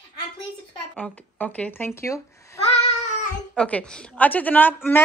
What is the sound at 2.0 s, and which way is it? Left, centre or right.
Speech, left.